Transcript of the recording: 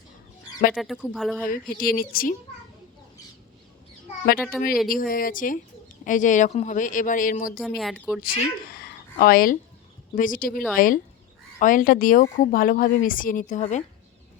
ব্যাটারটা খুব ভালোভাবে ফেটিয়ে নিচ্ছি। ব্যাটারটা আমার রেডি হয়ে গেছে, এই যে এরকম হবে। এবার এর মধ্যে আমি অ্যাড করছি oil, vegetable oil. অয়েলটা দিয়েও খুব ভালোভাবে মিশিয়ে নিতে হবে।